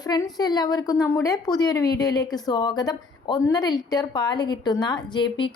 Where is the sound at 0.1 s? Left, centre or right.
Centre.